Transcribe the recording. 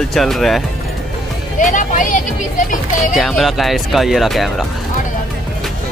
चल रहा है। कैमरा का है इसका, ये रहा कैमरा।